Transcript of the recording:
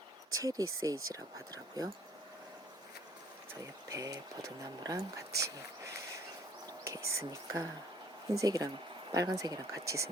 체리 세이지라고 하더라고요. 저 옆에 버드나무랑 같이 이렇게 있으니까 흰색이랑 빨간색이랑 같이 있으니까.